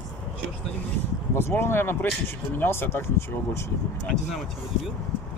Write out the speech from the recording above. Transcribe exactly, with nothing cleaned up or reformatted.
Чё, что немножко? Возможно, наверное, прессинг чуть поменялся, а так ничего больше не поменялось. А «Динамо» тебя удивил?